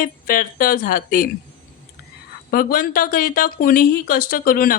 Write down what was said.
व्यर्थ जाते. भगवंताकरिता कुणीही कष्ट करू नका.